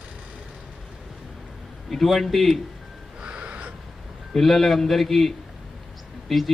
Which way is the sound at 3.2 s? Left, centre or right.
Right.